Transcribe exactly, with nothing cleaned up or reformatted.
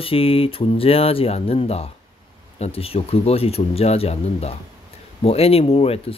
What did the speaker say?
그것이 존재하지 않는다 라는 뜻이죠. 그것이 존재하지 않는다. 뭐 anymore의 뜻.